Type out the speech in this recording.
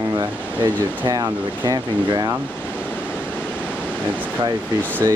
The edge of town to the camping ground. It's crayfish season.